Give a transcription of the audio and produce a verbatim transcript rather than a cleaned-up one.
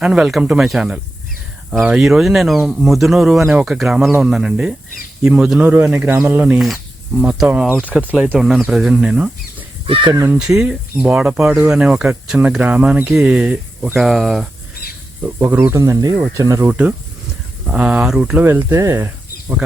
And welcome to my channel. ఈరోజు నేను ముదునూరు అనే ఒక గ్రామంలో ఉన్నానండి. ఈ ముదునూరు అనే గ్రామంలోని మొత్తం అవుట్స్కట్స్లో అయితే ఉన్నాను ప్రజెంట్ నేను. ఇక్కడ నుంచి బోడపాడు అనే ఒక చిన్న గ్రామానికి ఒక ఒక రూట్ ఉందండి, ఒక చిన్న రూటు. ఆ రూట్లో వెళ్తే ఒక